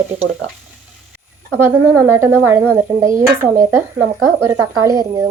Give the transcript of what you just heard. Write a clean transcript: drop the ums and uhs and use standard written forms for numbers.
കൊടുക്കാം. അപ്പോൾ അതൊന്ന് നന്നായിട്ടൊന്ന് വഴന്ന് വന്നിട്ടുണ്ട്. ഈ ഒരു സമയത്ത് നമുക്ക് ഒരു തക്കാളി അരിഞ്ഞതും